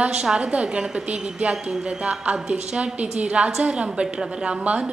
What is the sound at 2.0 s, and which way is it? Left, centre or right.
A woman's voice, right.